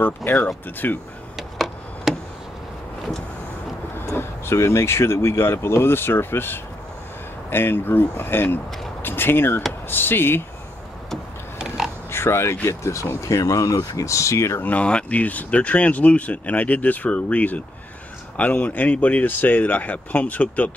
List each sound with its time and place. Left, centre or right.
0.0 s speech: left
1.3 s a sound: centre
4.0 s speech: left
11.5 s a sound: centre
12.1 s speech: left
14.6 s speech: left